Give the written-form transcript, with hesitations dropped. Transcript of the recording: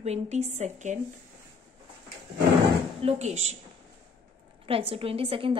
22nd location, right? So 22nd,